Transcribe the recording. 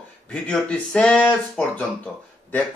ভিডিওটি শেষ পর্যন্ত দেখো।